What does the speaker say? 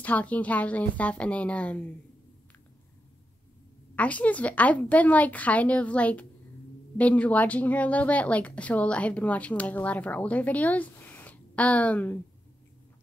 Talking casually and stuff, and then actually I've been like kind of like binge watching her a little bit, like, so I've been watching like a lot of her older videos.